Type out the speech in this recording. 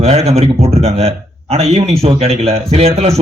வியாழக்கிழமை வரைக்கும் போட்டிருக்காங்க. ஆனா ஈவினிங் ஷோ கிடைக்கல. சில இடத்துல.